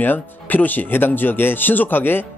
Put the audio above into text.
필요시 해당 지역에 신속하게